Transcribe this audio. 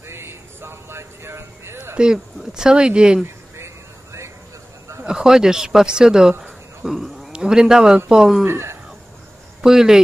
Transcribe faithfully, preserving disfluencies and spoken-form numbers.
Ты целый день ходишь повсюду, Вриндаван полон пыли.